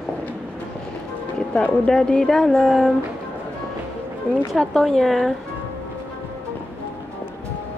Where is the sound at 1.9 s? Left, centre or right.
Centre.